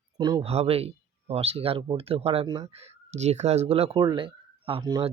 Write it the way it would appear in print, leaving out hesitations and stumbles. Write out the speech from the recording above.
কোনোভাবেই অস্বীকার করতে পারেন না। যে কাজগুলো করলে আপনার।